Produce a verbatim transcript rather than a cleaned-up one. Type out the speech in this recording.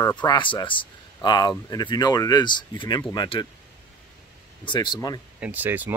Or a process. Um, and if you know what it is, you can implement it and save some money. And save some money.